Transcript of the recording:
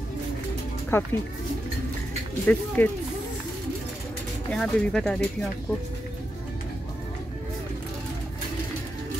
Coffee, biscuits, यहाँ पे भी बता देती हूँ आपको।